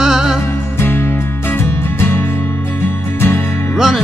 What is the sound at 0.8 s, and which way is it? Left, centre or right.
Music, left.